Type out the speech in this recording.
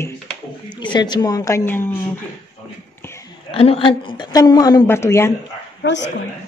I-search mo ang kanyang ano, tanong mo anong bato yan? Rose quartz.